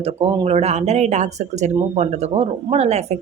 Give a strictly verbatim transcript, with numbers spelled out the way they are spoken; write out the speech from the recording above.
உங்களோட under eye dark சர்க்கிள்ஸை remove பண்ணுறதுக்கும் ரொம்ப நல்லா எஃபெக்ட்.